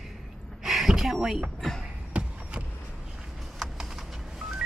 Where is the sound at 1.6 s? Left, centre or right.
Centre.